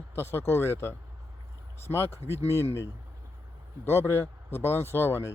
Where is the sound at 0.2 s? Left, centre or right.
Left.